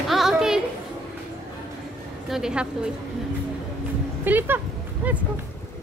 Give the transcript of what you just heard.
Ah, okay. No, they have to wait. Philippa, let's go.